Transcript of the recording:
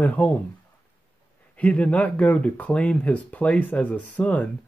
Went home. He did not go to claim his place as a son.